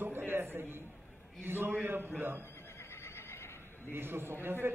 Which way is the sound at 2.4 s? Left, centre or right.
Left.